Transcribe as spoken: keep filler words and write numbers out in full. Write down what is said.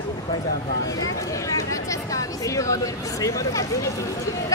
Francesca, Se io vado, se io vado.